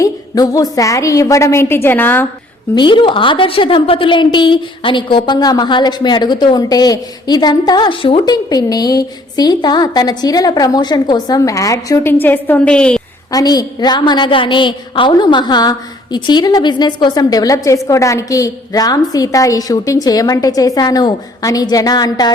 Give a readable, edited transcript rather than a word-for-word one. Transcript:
నువ్వు శారీ ఇవ్వడమేంటి జనా? మీరు ఆదర్శ దంపతులేంటి అని కోపంగా మహాలక్ష్మి అడుగుతూ ఉంటే, ఇదంతా షూటింగ్ పిన్ని, సీత తన చీరల ప్రమోషన్ కోసం యాడ్ షూటింగ్ చేస్తుంది అని రామ్ అనగానే, అవును మహా, ఈ చీరల బిజినెస్ కోసం డెవలప్ చేసుకోవడానికి రామ్ సీత ఈ షూటింగ్ చేయమంటే చేశాను అని జన అంటాడు.